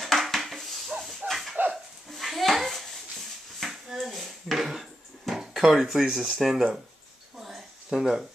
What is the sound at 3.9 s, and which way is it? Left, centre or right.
Dishes, centre.